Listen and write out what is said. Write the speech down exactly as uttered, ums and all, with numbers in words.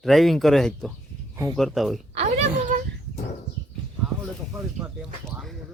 Driving કરે છે તો શું કરતા હોય? આવડે પપ્પા. આવડે તો ખરી, પણ ટેમ્પો હાલવો.